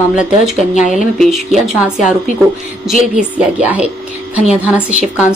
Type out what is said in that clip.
मामला दर्ज कर न्यायालय में पेश किया, जहां से आरोपी को जेल भेज दिया गया है। खनियाधाना से शिवकांत